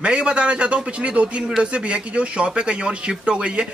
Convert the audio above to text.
मैं ये बताना चाहता हूँ पिछली 2-3 वीडियो से भैया की जो शॉप है कहीं और शिफ्ट हो गई है।